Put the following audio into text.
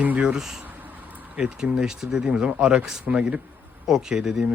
Diyoruz. Etkinleştir dediğimiz zaman ara kısmına girip OK dediğimiz.